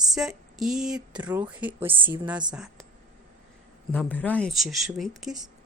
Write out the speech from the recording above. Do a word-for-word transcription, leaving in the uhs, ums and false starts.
І трохи осів назад. Набираючи швидкість,